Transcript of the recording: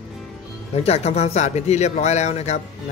หลังจากทำความสะอาดเป็นที่เรียบร้อยแล้วนะครับ